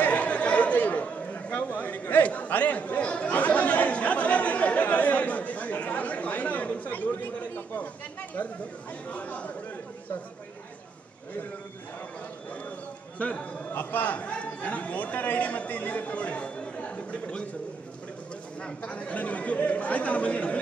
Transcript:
ಅಪ್ಪ, ನಿಮ್ಮ voter ID ಮತ್ತೆ ಇಲ್ಲಿದೆ ತಗೊಳ್ಳಿ. ಆಯ್ತಣ್ಣ, ಬನ್ನಿ.